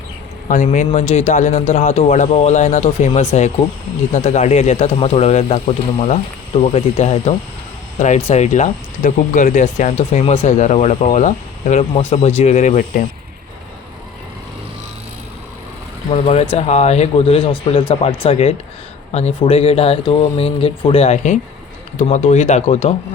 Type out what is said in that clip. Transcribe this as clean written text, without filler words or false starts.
आणि मेन म्हणजे इथं आल्यानंतर हा तो वडापाववाला आहे ना, तो फेमस आहे खूप. जिथं आता गाडी आली, आता थांबा, थोड्या वेळात दाखवतो तुम्हाला. तो बघा, तिथे आहे तो राईट साईडला. तिथं खूप गर्दी असते आणि तो फेमस आहे जरा वडापाववाला. तिकडे मस्त भजी वगैरे भेटते. तुम्हाला बघायचं, हा आहे गोदरेज हॉस्पिटलचा पाठचा गेट आणि पुढे गेट आहे तो मेन गेट पुढे आहे. तुम्हाला तोही दाखवतो.